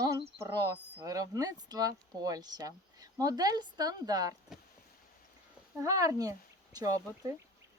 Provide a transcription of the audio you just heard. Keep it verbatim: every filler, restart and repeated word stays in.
Прос виробництва Польща. Модель стандарт. Гарні чоботи.